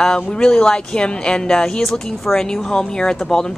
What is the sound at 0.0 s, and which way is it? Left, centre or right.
Speech, centre.